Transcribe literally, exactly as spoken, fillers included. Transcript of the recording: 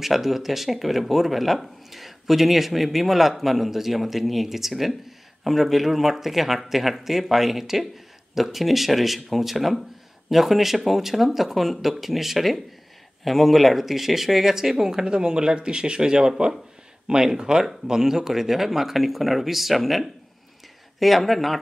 সাধু হতে আসে একেবারে ভোরবেলা। পূজনীয় স্বামী বিমল আত্মানন্দজি আমাদের নিয়ে গেছিলেন। আমরা বেলুড় মঠ থেকে হাঁটতে হাঁটতে পায়ে হেঁটে দক্ষিণেশ্বরে এসে পৌঁছলাম। যখন এসে পৌঁছলাম তখন দক্ষিণেশ্বরে মঙ্গল আরতি শেষ হয়ে গেছে এবং ওখানে তো মঙ্গল আরতি শেষ হয়ে যাওয়ার পর মায়ের ঘর বন্ধ করে দেওয়া হয়। মা খানিকক্ষণ আরও বিশ্রাম নেন। তাই আমরা।